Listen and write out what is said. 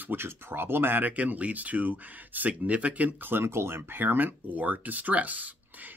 Which is problematic and leads to significant clinical impairment or distress.